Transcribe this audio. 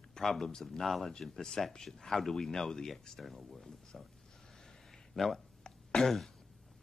Problems of knowledge and perception. How do we know the external world and so on. Now,